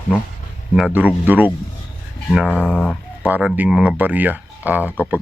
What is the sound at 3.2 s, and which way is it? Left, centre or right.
Speech, right.